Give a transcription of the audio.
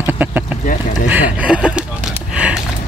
Chết rồi.